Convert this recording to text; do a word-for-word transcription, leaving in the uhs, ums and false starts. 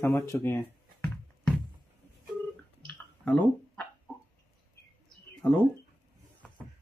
समझ चुके हैं। Hello hello.